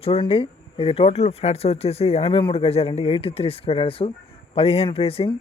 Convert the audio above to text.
చూడండి, ఇది total flats వచ్చేసి 83 గజాలండి. 83 square yards, 15 facing.